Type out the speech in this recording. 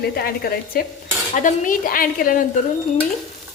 ते ॲड करायचे. आता मीठ ॲड केल्यानंतरून मी